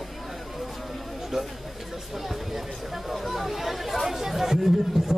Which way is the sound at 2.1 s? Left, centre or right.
Centre.